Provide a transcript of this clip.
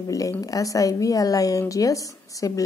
Siblings, SIBLINGS, sibling.